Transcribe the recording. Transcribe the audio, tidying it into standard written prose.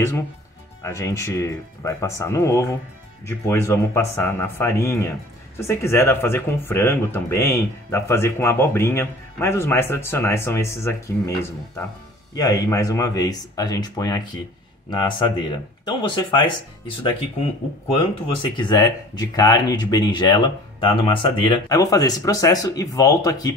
Mesmo, a gente vai passar no ovo, depois vamos passar na farinha. Se você quiser, dá pra fazer com frango também, dá pra fazer com abobrinha, mas os mais tradicionais são esses aqui mesmo, tá? E aí, mais uma vez, a gente põe aqui na assadeira. Então você faz isso daqui com o quanto você quiser de carne, de berinjela, tá? Numa assadeira. Aí eu vou fazer esse processo e volto aqui.